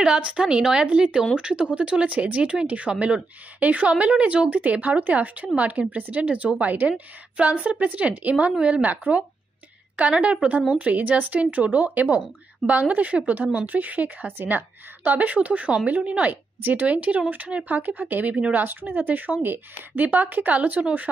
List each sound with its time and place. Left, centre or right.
0.0 s a woman's voice: centre